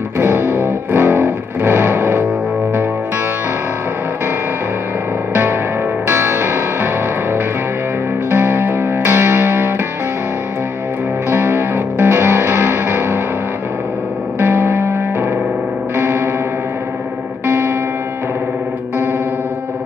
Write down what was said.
(no speech)